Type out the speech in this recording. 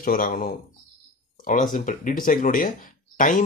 Store ஆகணும். அவ்வளோ simple. Duty சைக்கிளுடைய time.